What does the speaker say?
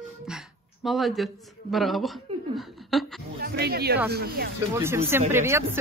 Молодец, браво. Так, в общем, всем привет.